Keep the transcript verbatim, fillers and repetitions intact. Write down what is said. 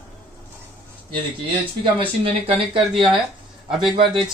ये देखिए, ये एच पी का मशीन मैंने कनेक्ट कर दिया है। आप एक बार देख।